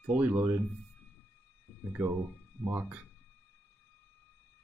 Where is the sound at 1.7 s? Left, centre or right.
Left.